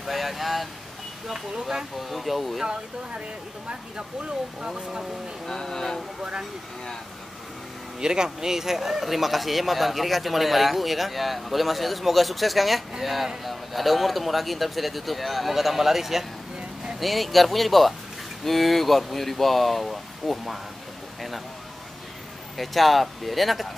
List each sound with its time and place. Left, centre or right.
0.0 s a sound: centre
1.7 s speech: centre
2.0 s speech: centre
5.5 s speech: centre
8.0 s speech: right; by 20.3 s centre
22.6 s speech: centre